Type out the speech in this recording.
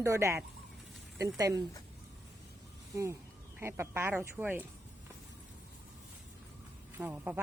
โดนแดด เต็มๆนี่ให้ป๊าป๊าเราช่วย โอ้ป๊าป๊า